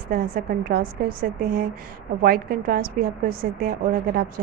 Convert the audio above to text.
तरह से कंट्रास्ट कर सकते हैं, वाइट कंट्रास्ट भी आप कर सकते हैं। और अगर आप